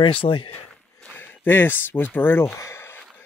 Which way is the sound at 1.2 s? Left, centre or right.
Left.